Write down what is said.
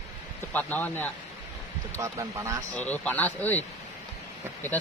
Cepat naon ya? Cepat dan panas. Oh, panas euy. Kita.